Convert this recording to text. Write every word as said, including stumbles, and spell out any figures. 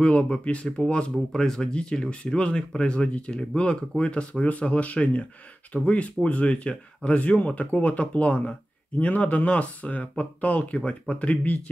Было бы, если бы у вас бы у производителей, у серьезных производителей было какое-то свое соглашение, что вы используете разъем вот такого-то плана. И не надо нас подталкивать, потребителей.